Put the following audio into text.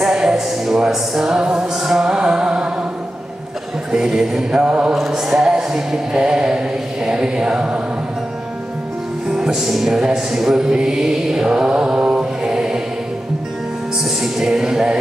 Said that she was so strong. They didn't notice that she could barely carry on. But she knew that she would be okay, so she didn't let